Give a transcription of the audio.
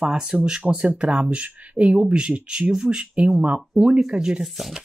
Fácil nos concentrarmos em objetivos em uma única direção.